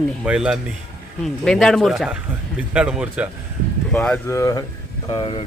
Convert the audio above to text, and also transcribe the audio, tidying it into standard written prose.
महिलांनी तो बेंदाड मोर्चा. बेंदाड मोर्चा तो आज.